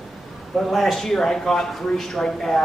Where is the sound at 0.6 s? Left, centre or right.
Centre.